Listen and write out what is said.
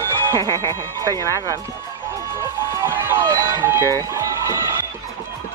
ទៅយ៉ាងណាកូន? Okay.